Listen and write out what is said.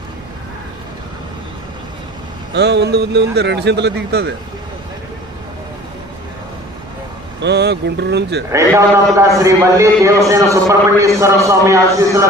ఉంది ఉంది ఉంది, రెండు చింతలు దిగుతుంది. గుంటూరు నుంచి. రెండవ జతగా శ్రీ వల్లి దేవసేన సుబ్రహ్మణ్యేశ్వర స్వామి ఆశీస్సుల.